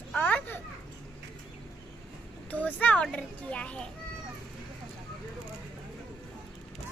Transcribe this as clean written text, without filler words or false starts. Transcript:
और डोसा ऑर्डर किया है।